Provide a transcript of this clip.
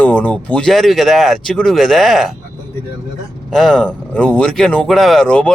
నువ్వు పూజారివి కదా, అర్చకుడు కదా. అర్థం తెలియాలి కదా. నువ్వు ఊరికే నువ్వు కూడా రోబో.